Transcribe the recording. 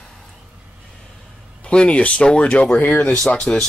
Plenty of storage over here, and this, like I said, this